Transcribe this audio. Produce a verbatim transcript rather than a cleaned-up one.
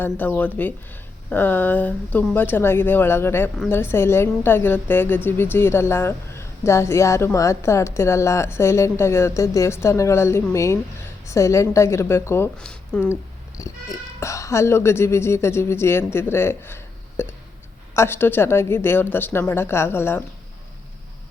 ಅಂತ ಹೋದ್ವಿ. ತುಂಬ ಚೆನ್ನಾಗಿದೆ ಒಳಗಡೆ. ಅಂದರೆ ಸೈಲೆಂಟಾಗಿರುತ್ತೆ, ಗಜಿಬಿಜಿ ಇರಲ್ಲ, ಜಾಸ್ತಿ ಯಾರು ಮಾತಾಡ್ತಿರಲ್ಲ, ಸೈಲೆಂಟಾಗಿರುತ್ತೆ. ದೇವಸ್ಥಾನಗಳಲ್ಲಿ ಮೇಯ್ನ್ ಸೈಲೆಂಟಾಗಿರಬೇಕು. ಅಲ್ಲೂ ಗಜಿಬಿಜಿ ಗಜಿಬಿಜಿ ಅಂತಿದ್ರೆ ಅಷ್ಟು ಚೆನ್ನಾಗಿ ದೇವ್ರ ದರ್ಶನ ಮಾಡೋಕ್ಕಾಗಲ್ಲ.